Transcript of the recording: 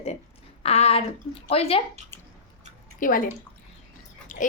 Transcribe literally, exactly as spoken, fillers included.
আর ওই যে কি বলে।